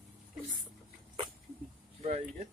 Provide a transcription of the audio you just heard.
Bro, you good?